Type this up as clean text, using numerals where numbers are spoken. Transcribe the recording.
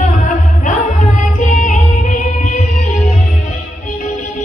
गाजे.